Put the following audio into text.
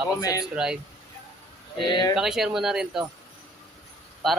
Comment. Subscribe. And pakishare mo na rin to. Para